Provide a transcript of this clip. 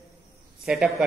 Setup.